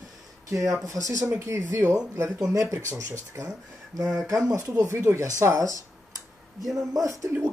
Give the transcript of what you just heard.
Και αποφασίσαμε και οι δύο, δηλαδή τον έπρηξα ουσιαστικά, να κάνουμε αυτό το βίντεο για σας, για να μάθετε λίγο.